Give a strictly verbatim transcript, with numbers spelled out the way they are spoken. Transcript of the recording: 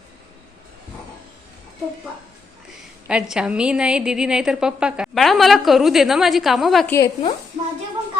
पप्पा. अच्छा, मी नाही, दीदी नाही तर पप्पा का? बाळा, मला करू दे ना, माझी कामं बाकी आहेत ना. माझे पण.